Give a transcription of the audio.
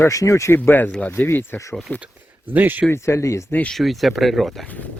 Страшнючий безлад. Дивіться, що тут знищується ліс, знищується природа.